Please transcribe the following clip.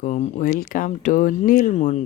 Welcome to Nilmoon.